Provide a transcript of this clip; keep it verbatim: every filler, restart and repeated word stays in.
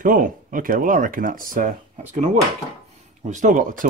Cool. Okay, well I reckon that's, uh, that's gonna work. We've still got the tool.